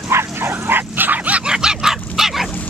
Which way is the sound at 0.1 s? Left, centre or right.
Right.